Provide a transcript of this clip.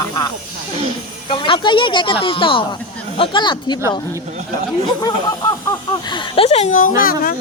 เอาก็แยกย้ายกันตี 2อ่ะเออก็หลับทิพย์เหรอ แล้วฉันงงมากนะ